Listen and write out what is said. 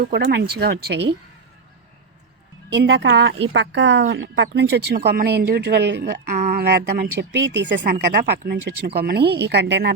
కూడా మంచిగా వచ్చాయి. ఇందాక ఈ పక్క నుంచి వచ్చిన కొమ్మని ఇండివిజువల్ వేద్దామని చెప్పి తీసేసాను కదా, పక్క నుంచి వచ్చిన కొమ్మని ఈ కంటైనర్.